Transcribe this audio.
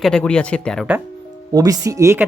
Category আছে 13টা, OBC A.